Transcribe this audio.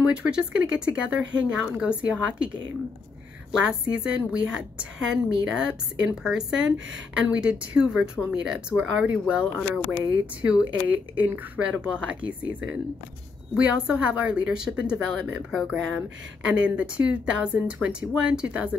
Which we're just going to get together, hang out, and go see a hockey game. Last season, we had 10 meetups in person, and we did 2 virtual meetups. We're already well on our way to an incredible hockey season. We also have our leadership and development program, and in the 2021-2000.